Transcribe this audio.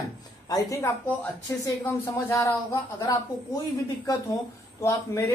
I think आपको अच्छे से एकदम समझ आ रहा होगा। अगर आपको कोई भी दिक्कत हो तो आप मेरे